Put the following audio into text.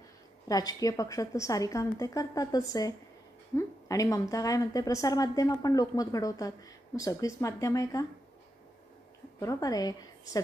राजकीय पक्ष तर सारिका म्हणते करतातच आहे. आणि ममता काय म्हणते, प्रसारमाध्यमं पण लोकमत घडवतात. मग सगळीच माध्यम आहे का? बरोबर आहे.